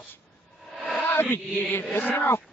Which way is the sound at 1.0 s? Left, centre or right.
Left.